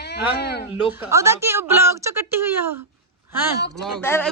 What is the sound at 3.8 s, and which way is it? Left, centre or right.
Speech, centre.